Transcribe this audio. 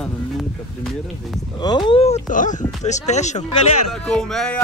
Mano, nunca, primeira vez. Tá? Oh, tô special. Galera, Colmeia.